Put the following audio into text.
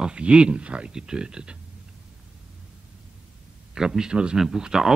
Auf jeden Fall getötet. Ich glaube nicht einmal, dass mein Buch der